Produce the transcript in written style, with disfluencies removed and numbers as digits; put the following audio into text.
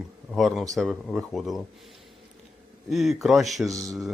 Гарно все виходило. І краще.